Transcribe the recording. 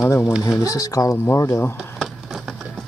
Another one here. This is Karl Mordo.